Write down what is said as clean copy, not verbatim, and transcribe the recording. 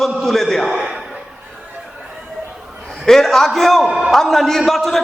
তুলে দেয়া। এর আগেও আমরা নির্বাচনের।